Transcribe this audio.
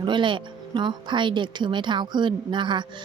ด้วยแหละเนาะไพ่เด็กถือไม้เท้าขึ้นนะคะ